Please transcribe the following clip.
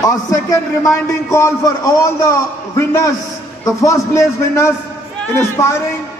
Our second reminding call for all the winners, the first place winners in sparring.